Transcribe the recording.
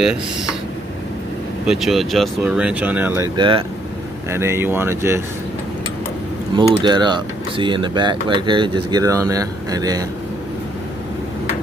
This, put your adjustable wrench on there like that, and then you want to just move that up. See in the back right there, just get it on there, and then.